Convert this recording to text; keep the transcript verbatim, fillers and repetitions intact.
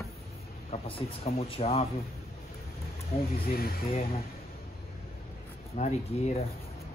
Capacete escamoteável, com viseira interna, narigueira.